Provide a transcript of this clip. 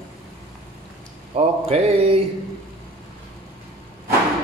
Okay.